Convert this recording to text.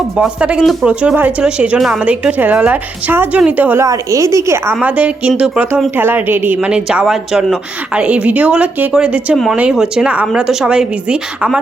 বস্তাটা কিন্তু প্রচুর ভারী ছিল, সেই জন্য আমাদের একটু ঠেলাওয়ালার সাহায্য নিতে হলো। আর এই দিকে আমাদের কিন্তু প্রথম ঠেলা রেডি, মানে যাওয়ার জন্য। আর এই ভিডিওগুলো কে করে দিচ্ছে মনেই হচ্ছে না, আমরা তো সবাই বিজি। আমার।